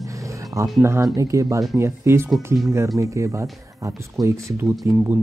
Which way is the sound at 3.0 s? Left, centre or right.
Right.